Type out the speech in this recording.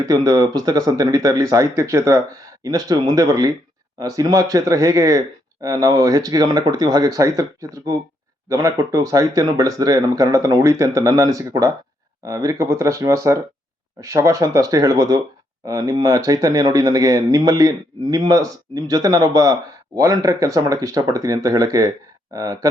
ರೀತಿ ಒಂದು ಪುಸ್ತಕ ಸಂತೆ ನಡೀತಾ ಇರಲಿ, ಸಾಹಿತ್ಯ ಕ್ಷೇತ್ರ ಇನ್ನಷ್ಟು ಮುಂದೆ ಬರಲಿ. ಸಿನಿಮಾ ಕ್ಷೇತ್ರ ಹೇಗೆ ನಾವು ಹೆಚ್ಚಿಗೆ ಗಮನ ಕೊಡ್ತೀವಿ, ಹಾಗೆ ಸಾಹಿತ್ಯ ಕ್ಷೇತ್ರಕ್ಕೂ ಗಮನ ಕೊಟ್ಟು ಸಾಹಿತ್ಯವನ್ನು ಬೆಳೆಸಿದ್ರೆ ನಮ್ಮ ಕನ್ನಡತನ ಉಳಿಯುತ್ತೆ ಅಂತ ನನ್ನ ಅನಿಸಿಕೆ ಕೂಡ. ವೀರಕಪುತ್ರ ಶ್ರೀನಿವಾಸ್ ಸರ್, ಶಬಾಷ್ ಅಂತ ಅಷ್ಟೇ ಹೇಳ್ಬೋದು. ನಿಮ್ಮ ಚೈತನ್ಯ ನೋಡಿ ನನಗೆ ನಿಮ್ಮಲ್ಲಿ ನಿಮ್ಮ ಜೊತೆ ನಾನೊಬ್ಬ ವಾಲಂಟಿಯರ್ ಕೆಲಸ ಮಾಡೋಕ್ಕೆ ಇಷ್ಟಪಡ್ತೀನಿ ಅಂತ ಹೇಳೋಕ್ಕೆ.